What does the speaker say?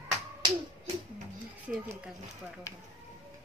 Siwezi weka vitu kwa roho.